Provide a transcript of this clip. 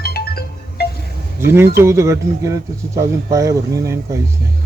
जिनिंगचं उद्घाटन केलं, त्याचं अजून पायाभरणी नाही आणि काहीच नाही.